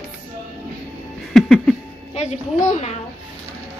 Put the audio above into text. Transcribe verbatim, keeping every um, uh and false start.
There's a ghoul mouth.